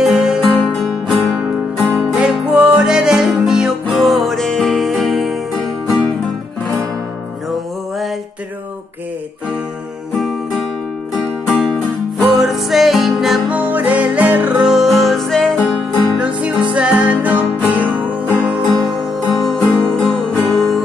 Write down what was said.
Nel cuore del mio cuore non ho altro che te. Forse in amore le rose non si usano più.